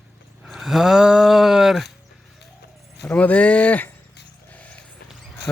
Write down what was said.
हर नर्मदे.